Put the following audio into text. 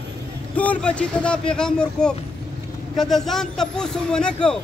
ټول بچی ته دا پیغام ورکوم، که د ځان تپوس هم ونه کو.